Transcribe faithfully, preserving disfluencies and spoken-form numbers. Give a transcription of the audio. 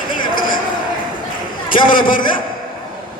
Camera பாருங்க.